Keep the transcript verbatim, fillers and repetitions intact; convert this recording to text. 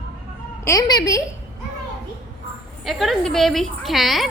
ఏం బేబీ? ఎక్కడుంది baby cat?